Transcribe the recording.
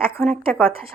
এখন একটা কথা।